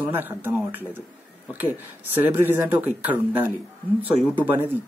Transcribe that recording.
నాకు అర్థం అవ్వట్లేదు. ఓకే, సెలబ్రిటీస్ అంటే ఒక ఇక్కడ ఉండాలి. సో యూట్యూబ్ అనేది.